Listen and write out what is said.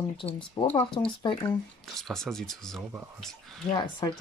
Und ins Beobachtungsbecken. Das Wasser sieht so sauber aus. Ja, ist halt.